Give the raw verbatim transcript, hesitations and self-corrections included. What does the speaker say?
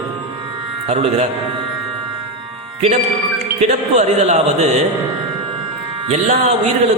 அருளுகிறார். கிடப் கிடப்பு அறிதலாவது எல்லா உயிர்களுக்கும்.